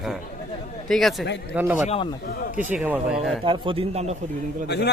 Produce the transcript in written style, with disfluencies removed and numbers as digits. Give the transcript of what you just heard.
ঠিক আছে, ধন্যবাদ। আমার নাকি? কৃষি খামার ভাই, হ্যাঁ। তার প্রতিদিন আমরা প্রতিবেদন করে।